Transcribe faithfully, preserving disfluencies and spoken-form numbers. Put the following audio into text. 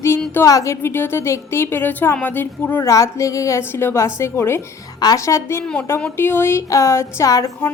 দিন তো আগের ভিডিওতে দেখতেই পেরেছো, আমাদের পুরো রাত লেগে গেছিলো বাসে করে। আসার দিন মোটামুটি ওই চার ঘন্টা।